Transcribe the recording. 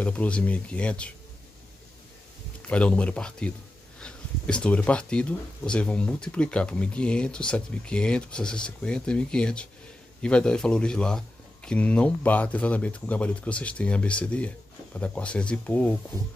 Por 11.500, vai dar um número partido. Esse número partido, vocês vão multiplicar por 1.500, 7.500, por 750 e 1.500, e vai dar os valores lá que não batem exatamente com o gabarito que vocês têm, A, B, C, D, E. Vai dar 400 e pouco,